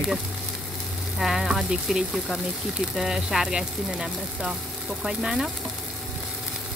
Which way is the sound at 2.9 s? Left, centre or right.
Centre.